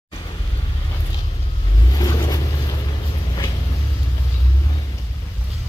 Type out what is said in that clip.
(no speech)